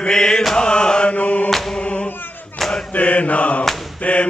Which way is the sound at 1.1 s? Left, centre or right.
Left.